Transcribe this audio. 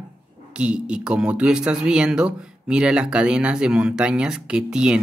Y como tú estás viendo, mira las cadenas de montañas que tiene.